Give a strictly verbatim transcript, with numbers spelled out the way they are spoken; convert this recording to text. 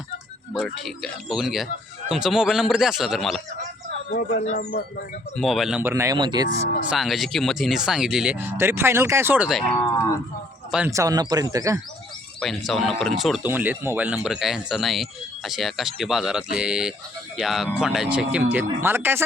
बरं, ठीक आहे, बघून घ्या. तुमचा मोबाईल नंबर द्या असला तर मला. Mobile number. Mobile number नाही म्हणतेच. सांगायची किंमत हिने सांगितलेली आहे. तरी फायनल काय सोडत आहे? पंचावन्नपर्यंत का? पंचावन्नपर्यंत सोडतो म्हणलेत. मोबाईल नंबर काय ह्यांचा नाही. अशा या काष्टी बाजारातले या खोंडांच्या किमतीत मला काय.